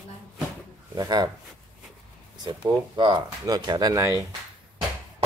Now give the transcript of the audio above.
นะครับ เสร็จปุ๊บก็นวดแขนด้านใน